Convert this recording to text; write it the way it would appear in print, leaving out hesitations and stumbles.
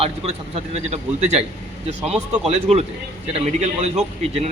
আরজি করে ছাত্রছাত্রীরা যেটা বলতে চাই যে সমস্ত কলেজগুলোতে, সেটা মেডিকেল কলেজ হোক কি জেনারেল।